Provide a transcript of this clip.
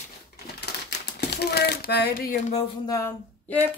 Voer bij de Jumbo vandaan. Yep.